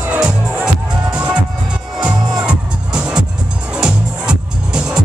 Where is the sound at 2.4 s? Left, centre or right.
Centre.